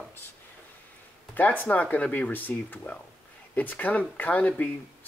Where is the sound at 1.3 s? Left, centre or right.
Left.